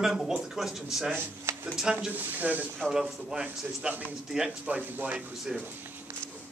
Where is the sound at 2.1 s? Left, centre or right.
Right.